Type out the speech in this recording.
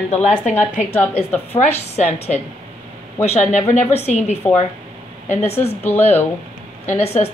And the last thing I picked up is the Fresh Scented, which I never seen before. And this is blue. And it says